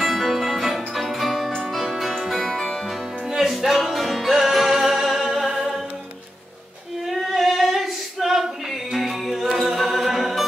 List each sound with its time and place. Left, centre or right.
0.0 s music: centre
7.1 s female singing: centre
8.9 s music: centre